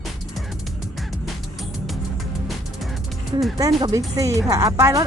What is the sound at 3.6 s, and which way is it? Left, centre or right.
Speech, centre.